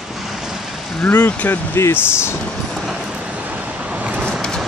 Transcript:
Look at this.